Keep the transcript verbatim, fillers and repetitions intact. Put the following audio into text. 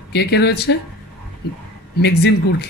কে কে রয়েছে? Maxim Gorky.